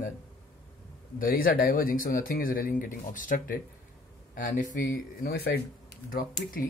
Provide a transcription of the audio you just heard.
That the rays are diverging, so nothing is really getting obstructed. And if we, you know, if I draw quickly.